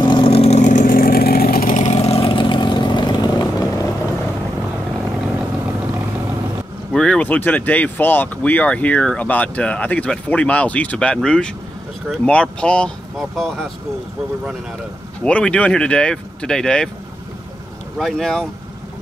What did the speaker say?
We're here with Lieutenant Dave Falk. We are here about, I think it's about 40 miles east of Baton Rouge. That's correct. Marpaw. Marpaw High School is where we're running out of. What are we doing here today, Dave? Right now,